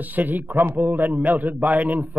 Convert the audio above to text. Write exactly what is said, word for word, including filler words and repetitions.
City crumpled and melted by an inferno.